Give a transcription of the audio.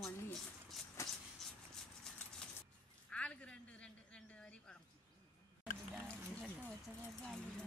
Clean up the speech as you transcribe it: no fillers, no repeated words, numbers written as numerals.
ஆளுக்கு ரெண்டு ரெண்டு ரெண்டு வரி படம்.